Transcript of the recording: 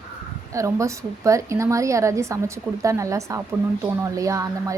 ரொம்ப சூப்பர். இந்த மாதிரி யாராச்சும் சமைச்சு கொடுத்தா நல்லா சாப்பிட்ணுன்னு தோணும் இல்லையா? அந்த மாதிரி.